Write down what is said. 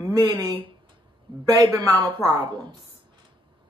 Many baby mama problems.